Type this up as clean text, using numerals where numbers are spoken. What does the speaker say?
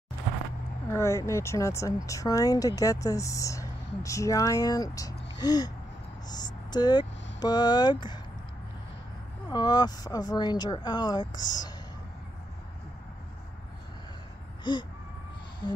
All right, Nature Nuts, I'm trying to get this giant stick bug off of Ranger Alex. And